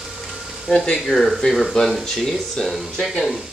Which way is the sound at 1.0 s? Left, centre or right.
Centre.